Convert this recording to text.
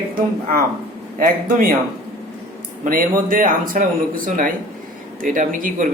একদম আম, একদমই আম, মানে এর মধ্যে আম ছাড়া অন্য কিছু নাই। তো এটা আপনি কি করবেন?